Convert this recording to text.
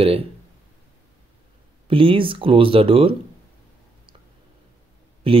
करें। Please close the door.